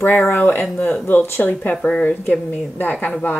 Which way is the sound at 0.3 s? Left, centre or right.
Left.